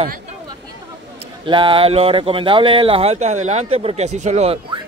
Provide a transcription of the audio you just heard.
Lo recomendable es las altas adelante porque así solo.